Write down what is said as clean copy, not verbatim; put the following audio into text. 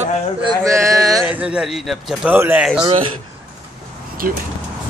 Eating up Chipotle. All right.